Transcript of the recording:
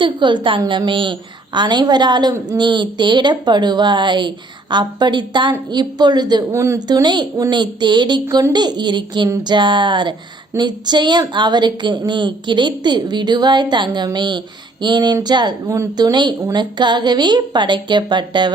கொள் தங்கமே. அனைவராலும் நீ தேடப்படுவாய். அப்படித்தான் இப்பொழுது உன் துணை உன்னை தேடிக்கொண்டு இருக்கின்றார். நிச்சயம் அவருக்கு நீ கிடைத்து விடுவாய் தங்கமே. ஏனென்றால் உன் துணை உனக்காகவே படைக்கப்பட்டவர்.